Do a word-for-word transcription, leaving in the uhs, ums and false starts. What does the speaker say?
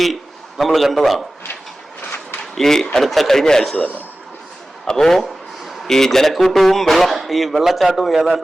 നമ്മൾ കണ്ടതാണ് ഈ അടുത്ത കഴിഞ്ഞ ആഴ്ച തന്നെ. അപ്പോ ഈ ജനക്കൂട്ടവും വെള്ള ഈ വെള്ളച്ചാട്ടവും ഏതാണ്ട്.